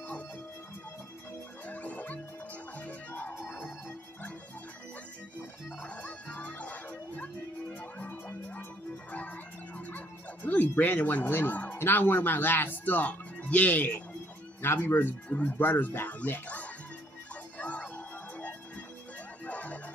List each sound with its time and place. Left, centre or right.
1.7 s music: left
5.8 s music: left
9.8 s music: left
10.8 s speech: left
11.2 s speech: left
14.6 s speech: left
15.2 s speech: left
15.6 s speech: left
16.4 s music: left